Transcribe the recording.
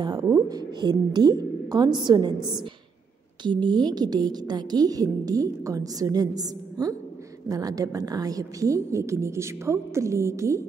U Hindi consonants. Kini kidei kita ki Hindi consonants. Ngala adap an ai hapi ye kini ki shpau tli ki.